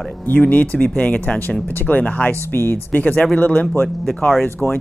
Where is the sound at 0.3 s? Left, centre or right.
Left.